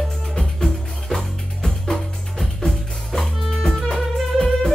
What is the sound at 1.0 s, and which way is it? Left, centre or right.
Music, centre.